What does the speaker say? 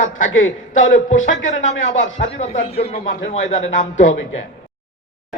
থাকে, তাহলে পোশাকের নামে আবার স্বাধীনতার জন্য মাঠের ময়দানে নামতে হবে কেন?